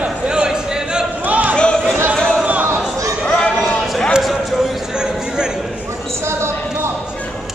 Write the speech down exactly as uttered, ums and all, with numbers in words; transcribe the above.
Joey, stand up. All right. Set yours up, Joey. Ready. Be ready. Work the setup. Come on.